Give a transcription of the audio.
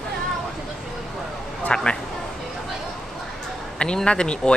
ชัดไหม อันนี้น่าจะมี